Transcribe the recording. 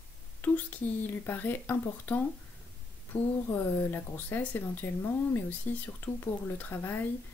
Tout ce qui lui paraît important pour la grossesse éventuellement, mais aussi surtout pour le travail.